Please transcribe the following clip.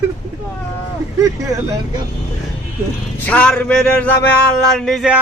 শারমিনের জামাই আল্লাহর নিজে।